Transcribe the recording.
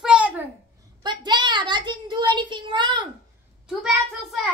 Forever. But Dad, I didn't do anything wrong. Too bad, so sad.